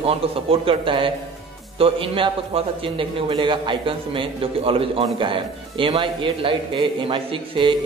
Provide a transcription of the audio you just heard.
On को support करता है। तो इनमें आपको थोड़ा सा चेंज देखने को मिलेगा आइकन्स में, जो कि ऑलवेज ऑन का है। Mi 8 Lite है, Mi 6 है,